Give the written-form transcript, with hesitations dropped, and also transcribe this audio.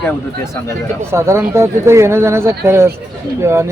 काय होतं ते सांगा जरा. साधारणतः तिथे येण्या जाण्याचा खर्च आणि.